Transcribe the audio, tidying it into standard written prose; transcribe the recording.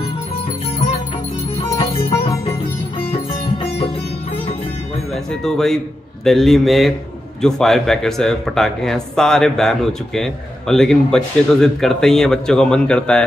भाई वैसे तो भाई दिल्ली में जो फायर क्रैकर्स है, पटाखे हैं, सारे बैन हो चुके हैं, और लेकिन बच्चे तो ज़िद करते ही हैं, बच्चों का मन करता है।